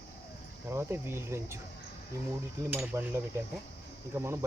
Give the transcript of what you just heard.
తర్వాత wheel wrench. ఈ మూడింటిని మన బండిలో పెట్టాక ఇంకా మనం.